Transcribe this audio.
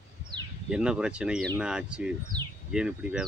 என்ன பிரச்சனை, என்ன ஆச்சு, ஏன் இப்படி வேதனை?